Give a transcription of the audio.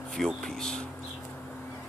Feel peace.